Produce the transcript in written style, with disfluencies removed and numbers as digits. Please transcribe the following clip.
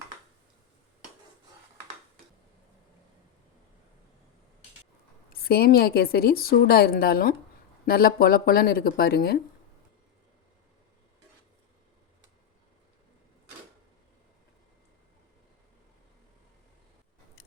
சேமியா கேசரி சூடாக இருந்தாலும் நல்லா பொல பொலன்னு இருக்குது பாருங்கள்.